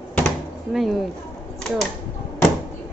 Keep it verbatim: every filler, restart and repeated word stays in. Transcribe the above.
नहीं हुई। चल।